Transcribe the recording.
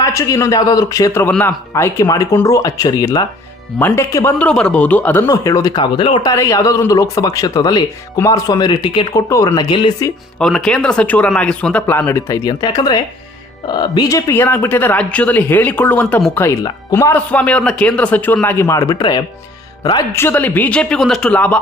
ಆಚೆಗೆ ಇನ್ನೊಂದು ಯಾವುದಾದ್ರೂ ಕ್ಷೇತ್ರವನ್ನ ಆಯ್ಕೆ ಮಾಡಿಕೊಂಡ್ರೂ ಅಚ್ಚರಿ ಇಲ್ಲ. ಮಂಡ್ಯಕ್ಕೆ ಬಂದರೂ ಬರಬಹುದು, ಅದನ್ನು ಹೇಳೋದಕ್ಕಾಗೋದಿಲ್ಲ. ಒಟ್ಟಾರೆ ಯಾವುದಾದ್ರೂ ಒಂದು ಲೋಕಸಭಾ ಕ್ಷೇತ್ರದಲ್ಲಿ ಕುಮಾರಸ್ವಾಮಿ ಅವರಿಗೆ ಟಿಕೆಟ್ ಕೊಟ್ಟು ಅವರನ್ನ ಗೆಲ್ಲಿಸಿ ಅವರನ್ನ ಕೇಂದ್ರ ಸಚಿವರನ್ನಾಗಿಸುವಂಥ ಪ್ಲಾನ್ ನಡೀತಾ ಇದೆಯಂತೆ. ಯಾಕಂದ್ರೆ ಬಿಜೆಪಿ ಏನಾಗ್ಬಿಟ್ಟಿದೆ, ರಾಜ್ಯದಲ್ಲಿ ಹೇಳಿಕೊಳ್ಳುವಂಥ ಮುಖ ಇಲ್ಲ. ಕುಮಾರಸ್ವಾಮಿ ಅವ್ರನ್ನ ಕೇಂದ್ರ ಸಚಿವರನ್ನಾಗಿ ಮಾಡಿಬಿಟ್ರೆ ರಾಜ್ಯದಲ್ಲಿ ಬಿಜೆಪಿಗೊಂದಷ್ಟು ಲಾಭ.